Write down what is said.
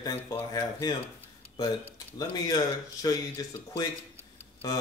Thankful I have him. But let me show you just a quick.